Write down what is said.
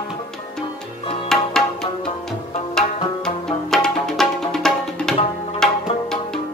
(no speech)